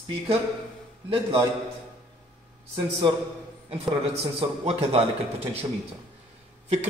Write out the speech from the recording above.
Speaker، LED light، sensor، infrared sensor، وكذلك ال potentiometer. فكرة.